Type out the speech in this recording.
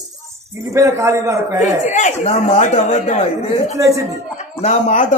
ఇల్లిపోయిన ఖాళీ వరకు. నా మాట అబద్ధం అయితే నా మాట.